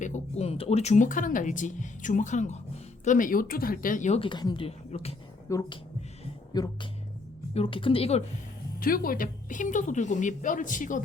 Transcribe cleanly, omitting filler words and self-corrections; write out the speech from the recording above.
빼고 꿍. 우리 주먹하는 거 알지? 주먹하는 거. 그다음에 요쪽에 할 때는 여기가 힘들어. 이렇게, 요렇게, 요렇게, 요렇게. 근데 이걸 들고 올 때 힘줘서 들고 위에 뼈를 치거든.